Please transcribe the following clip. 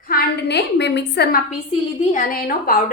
ખાંડને મેં મિક્સરમાં પીસી લીધી અને એનો પાવડર.